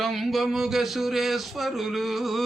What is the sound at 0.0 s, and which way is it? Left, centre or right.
Speech, centre.